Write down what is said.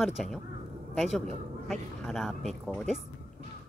まるちゃんよ。大丈夫よ。はい、腹ペコです。